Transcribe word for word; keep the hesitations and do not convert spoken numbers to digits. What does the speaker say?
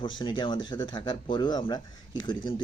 Opportunity আমাদের সাথে থাকার পরেও আমরা কী করি, কিন্তু।